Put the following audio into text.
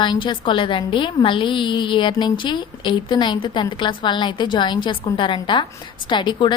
చేసుకోలేదండి. మళ్ళీ ఈ ఇయర్ నుంచి 8th, 9th, 10th class వాళ్ళని అయితే జాయిన్ చేసుకుంటారంట. స్టడీ కూడా.